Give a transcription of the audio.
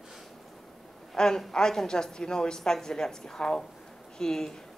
And I can just, you know, respect Zelensky, how he